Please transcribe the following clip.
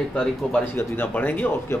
1 तारीख को बारिश की गतिविधियां बढ़ेंगी और उसके।